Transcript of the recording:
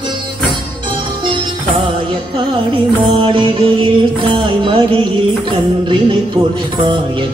ஆயர்பாடி மாளிகையில் தாய்மடியில் கன்றினை போல்.